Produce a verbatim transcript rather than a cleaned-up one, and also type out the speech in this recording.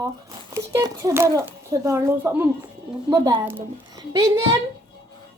Keşke hep cheddar, cheddarlı olsa ama bunu da beğendim. Benim.